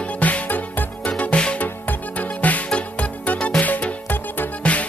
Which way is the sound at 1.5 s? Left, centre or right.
Left.